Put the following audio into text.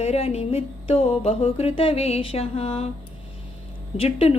నిమిత్తో బహుకృతవేషః. జుట్టును.